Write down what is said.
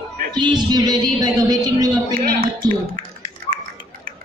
Please be ready by the waiting room of ring number 2.